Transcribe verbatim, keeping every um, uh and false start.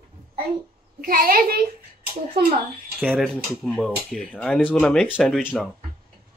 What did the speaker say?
And carrot and cucumber. Carrot and cucumber, okay. And is gonna make sandwich now.